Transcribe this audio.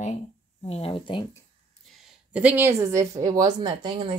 Right? I mean, I would think. The thing is if it wasn't that thing and they